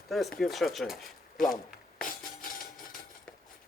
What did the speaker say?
To jest pierwsza część planu.